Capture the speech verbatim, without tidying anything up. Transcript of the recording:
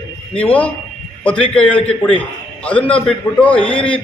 ನೀವು ಪತ್ರಿಕೆ ಹೇಳಿಕೆ ಕೊಡಿ. ಅದನ್ನು ಬಿಟ್ಬಿಟ್ಟು ಈ ರೀತಿ.